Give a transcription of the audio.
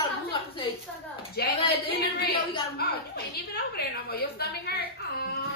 Jay, at the end of the video, we got Oh, you ain't even over there no more. Your stomach hurt? Aww.